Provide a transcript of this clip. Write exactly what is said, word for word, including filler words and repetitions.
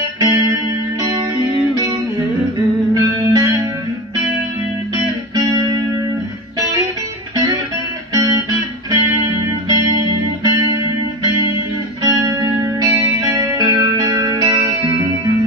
Here in heaven.